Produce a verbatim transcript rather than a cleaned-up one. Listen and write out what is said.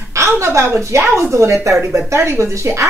I don't know about what y'all was doing at thirty, but thirty was the shit. I